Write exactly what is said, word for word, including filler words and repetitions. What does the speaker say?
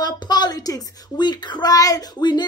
Politics. We cried. We need.